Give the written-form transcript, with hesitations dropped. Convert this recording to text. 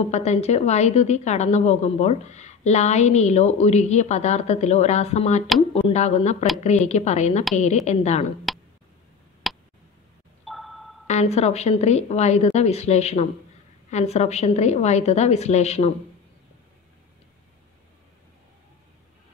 35. വൈദ്യുതി കടന്നുപോകുമ്പോൾ ലായനിയിലോ ഉരുകിയ പദാർത്ഥത്തിലോ രാസമാറ്റം ഉണ്ടാകുന്ന പ്രക്രിയയ്ക്ക് പറയുന്ന പേര് എന്താണ്? ആൻസർ ഓപ്ഷൻ 3 വൈദ്യുത വിശ്ലേഷണം. ആൻസർ ഓപ്ഷൻ 3 വൈദ്യുത വിശ്ലേഷണം.